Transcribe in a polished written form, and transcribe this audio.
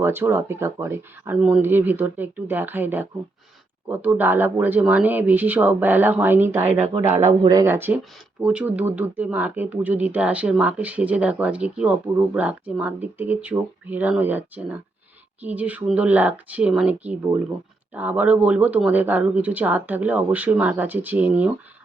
বছর অপেক্ষা করে। আর মন্দিরের ভেতরটা একটু দেখাই, দেখো কত ডালা পড়েছে, মানে বেশি সব বেলা হয়নি তাই দেখো ডালা ভরে গেছে। প্রচুর দূর দূর থেকে মাকে পুজো দিতে আসে। মাকে সেজে দেখো আজকে কি অপরূপ লাগছে, মার দিক থেকে চোখ ফেরানো যাচ্ছে না, কী যে সুন্দর লাগছে, মানে কি বলবো। তা আবারও বলবো, তোমাদের কারোর কিছু চাওয়ার থাকলে অবশ্যই মার কাছে চেয়ে নিও।